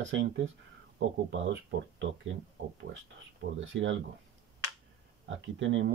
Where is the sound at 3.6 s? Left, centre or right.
Right.